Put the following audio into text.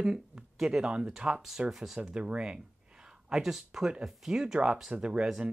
Get it on the top surface of the ring. I just put a few drops of the resin.